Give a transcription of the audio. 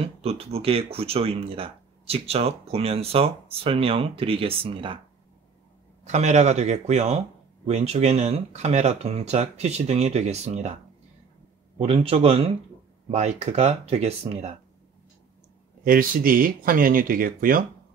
노트북의 구조입니다. 직접 보면서 설명드리겠습니다. 카메라가 되겠고요. 왼쪽에는 카메라 동작 표시등이 되겠습니다. 오른쪽은 마이크가 되겠습니다. LCD 화면이 되겠고요.